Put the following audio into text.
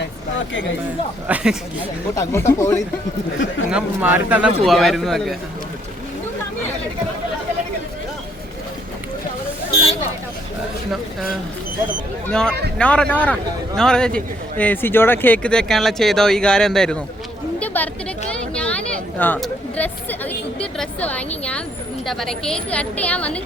അങ്ങ് മാറി തന്നാ പോവാമായിരുന്നു ഒക്കെ. നോറ നോറ നോറ ചേച്ചി, സിജോടെ കേക്ക് തേക്കാനുള്ള ചെയ്തോ വികാരം എന്തായിരുന്നു? എന്റെ ബർത്ത്ഡേക്ക് ഞാന് ഡ്രസ്സ്, അത് പുതിയ ഡ്രസ്സ് വാങ്ങി. ഞാൻ എന്താ പറയാ, കേക്ക് കട്ട് ചെയ്യാൻ വന്ന്.